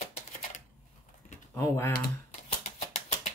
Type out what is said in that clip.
Oh, wow.